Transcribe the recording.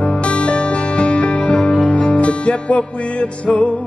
Forget what we're told.